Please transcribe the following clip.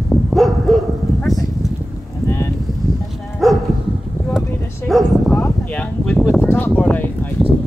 Perfect. And then you want me to shake these off? Yeah, with the top board, I just go.